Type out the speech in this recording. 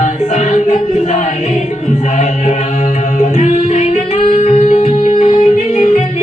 सांग तुझा रे तुझा लळा.